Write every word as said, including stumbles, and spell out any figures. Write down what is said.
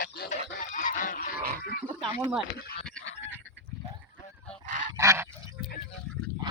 কামড় মারে।